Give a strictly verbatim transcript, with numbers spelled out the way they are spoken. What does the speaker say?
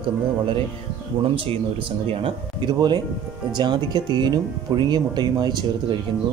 വളരെ ഗുണം ചെയ്യുന്ന ഒരു സംഗതിയാണ്. ഇതുപോലെ ജാതിക്ക തേനും പുഴുങ്ങിയ മുട്ടയുമായി ചേർത്ത് കഴിക്കുന്നതും.